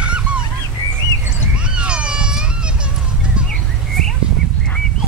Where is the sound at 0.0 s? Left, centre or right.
Centre.